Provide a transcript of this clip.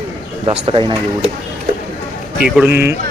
जास्त काही नाही एवढी. इकडून.